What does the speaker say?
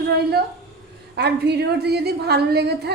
রইল। আর ভিডিওটি যদি ভালো লেগে থাকে।